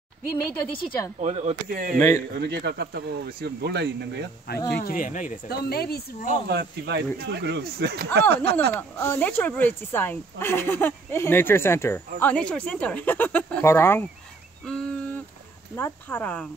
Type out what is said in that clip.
We made a decision. 어떻게 어느 게 가깝다고 지금 논란이 있는 거예요? 아니, 길이 애매하게 됐어요. The map is wrong. How about divide two groups? Oh, no. Natural bridge sign. Nature Center. Oh, natural center. Parang? Not Parang.